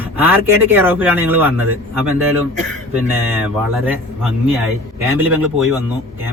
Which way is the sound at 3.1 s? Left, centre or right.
Centre.